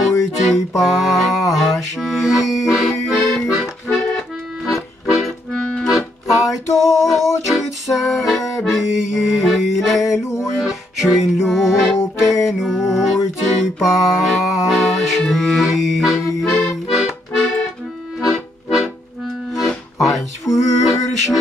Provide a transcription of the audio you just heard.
Nu-i pașii. Ai tocit săbiile lui și-n lupte nu-i țipașii. Ai sfârșit.